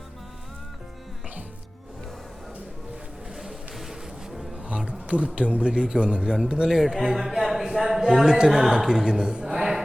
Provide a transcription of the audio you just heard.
അടുത്തൊരു ടെമ്പിളിലേക്ക് വന്നത് രണ്ട് നിലയായിട്ടാണ് ഉള്ളിൽ തന്നെ ഉണ്ടാക്കിയിരിക്കുന്നത്.